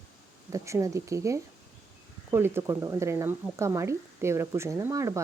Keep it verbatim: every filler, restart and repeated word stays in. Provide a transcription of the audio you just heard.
ದಕ್ಷಿಣ ದಿಕ್ಕಿಗೆ ಕುಳಿತುಕೊಂಡು, ಅಂದರೆ ನಮ್ಮ ಮುಖ ಮಾಡಿ ದೇವರ ಪೂಜೆಯನ್ನು ಮಾಡಬಾರ್ದು.